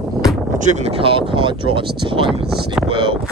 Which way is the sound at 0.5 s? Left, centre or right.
Right.